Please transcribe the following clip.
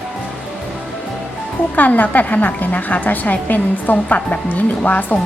พู่กันแล้วแต่ถนัดเลยนะคะ จะใช้เป็นทรงตัดแบบนี้หรือว่าทรง